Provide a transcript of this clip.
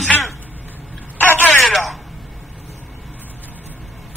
Di l, kote w ye la?